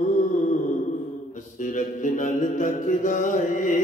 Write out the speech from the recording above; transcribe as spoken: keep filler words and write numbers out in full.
हसरत नाल तकदा ए।